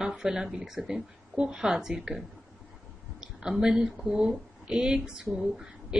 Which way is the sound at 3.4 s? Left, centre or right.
Centre.